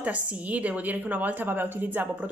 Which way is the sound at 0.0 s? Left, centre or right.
Right.